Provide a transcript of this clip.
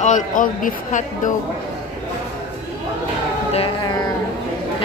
All beef hot dog. There.